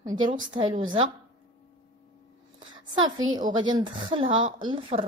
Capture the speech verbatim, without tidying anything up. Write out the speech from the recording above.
ندير وسطها لوزه صافي، وغادي ندخلها للفران.